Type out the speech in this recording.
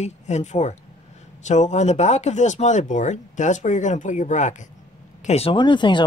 and 4. So on the back of this motherboard, that's where you're going to put your bracket. Okay, so one of the things I